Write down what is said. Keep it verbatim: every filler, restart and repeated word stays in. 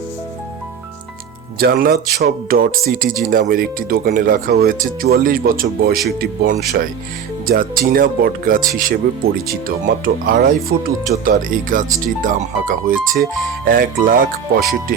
জান্নাত shop dot CTG নামের একটি দোকানে রাখা হয়েছে চুয়াল্লিশ বছর বয়সী একটি বনসাই, যা চীনা বট গাছ হিসেবে পরিচিত। মাত্র আড়াই ফুট উচ্চতার এই গাছটির দাম হাঁকা হয়েছে এক লাখ পঁয়ষট্টি।